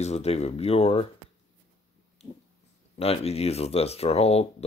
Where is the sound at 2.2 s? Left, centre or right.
Left.